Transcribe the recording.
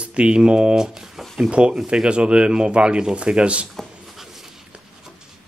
The more important figures or the more valuable figures.